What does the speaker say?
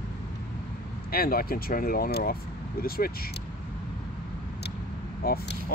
And I can turn it on or off with a switch. Off.